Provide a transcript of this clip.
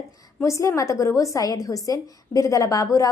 ముస్లిం మత గురువు సయ్యద్ హుస్సేన్, బిరుదల బాబురావు.